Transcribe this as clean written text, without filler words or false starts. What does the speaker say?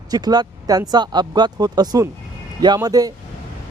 चिखलात त्यांचा अपघात होत असून यामध्ये.